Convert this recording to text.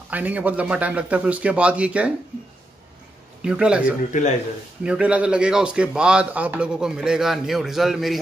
Ironing में बहुत लंबा टाइम लगता है। फिर उसके बाद ये क्या है, न्यूट्रलाइजर लगेगा, उसके बाद आप लोगों को मिलेगा न्यू रिजल्ट। मेरी।